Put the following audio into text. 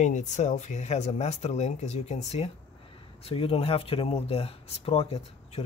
Itself, it has a Masterlink, as you can see, so you don't have to remove the sprocket to